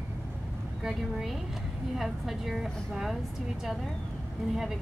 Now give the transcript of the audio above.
Greg and Marie, you have pledged your vows to each other and have